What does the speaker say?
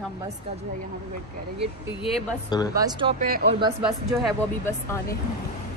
हम बस का जो है यहाँ पे वेट कर रहे हैं। ये बस स्टॉप है और बस जो है वो अभी बस आने।